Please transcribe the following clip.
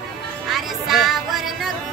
अरे सावर.